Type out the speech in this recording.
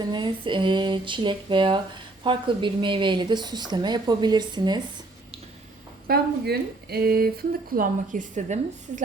Çilek veya farklı bir meyveyle de süsleme yapabilirsiniz. Ben bugün fındık kullanmak istedim. Sizler